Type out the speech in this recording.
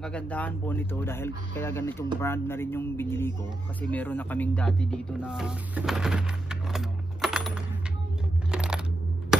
Kagandahan po nito dahil kaya ganitong brand na rin yung binili ko kasi meron na kaming dati dito na ano.